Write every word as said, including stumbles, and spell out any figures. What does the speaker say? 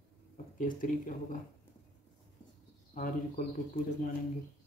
अब case three क्या होगा? R equal to to जब मानेंगे।